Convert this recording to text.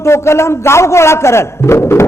टोकल आणि गाव गोळा करल.